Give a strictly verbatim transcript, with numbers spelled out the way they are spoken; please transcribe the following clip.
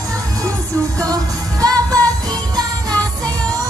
Puso ko, papakita na sa'yo.